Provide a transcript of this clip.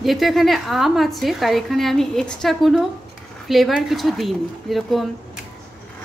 যেহেতু এখানে আম আছে তাই এখানে আমি এক্সট্রা কোনো ফ্লেভার কিছু দিইনি, যেরকম।